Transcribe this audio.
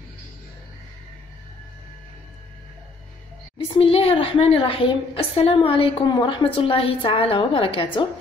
بسم الله الرحمن الرحيم. السلام عليكم ورحمة الله تعالى وبركاته.